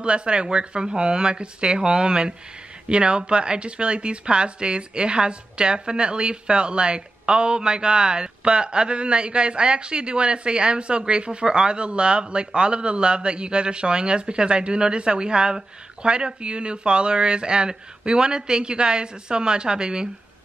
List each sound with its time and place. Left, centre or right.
0.0 s a woman's voice: right